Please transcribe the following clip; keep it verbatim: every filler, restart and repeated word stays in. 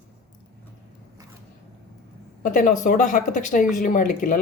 ಮತ್ತು ನಾವು ಸೋಡಾ ಹಾಕಿದ ತಕ್ಷಣ ಯೂಶ್ವಲಿ ಮಾಡಲಿಕ್ಕಿಲ್ಲ.